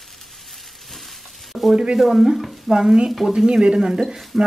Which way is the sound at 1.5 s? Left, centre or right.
Centre.